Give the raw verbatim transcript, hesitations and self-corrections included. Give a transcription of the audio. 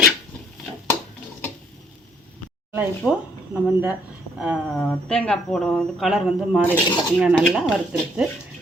நல்லா இப்போது நம்ம இந்த தேங்காய் போடும் கலர் வந்து மாறி இருக்குது பார்த்திங்கன்னா, நல்லா வறுத்துருத்து.